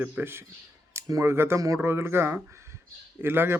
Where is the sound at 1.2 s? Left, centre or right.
Right.